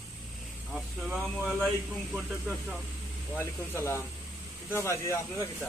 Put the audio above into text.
আসসালামু আলাইকুম contractor sub. ওয়ালাইকুম সালাম। কিতা বাজি, আপনারা কিতা?